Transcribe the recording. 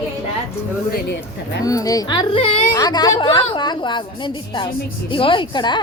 ఆగు, ఆగు, ఆగు, ఆగు, ఆగు, నేను తీస్తా. ఇగో ఇక్కడ.